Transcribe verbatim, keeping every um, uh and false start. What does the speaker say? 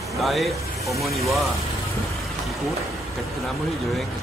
나의 어머니와 이곳 베트남을 여행했다.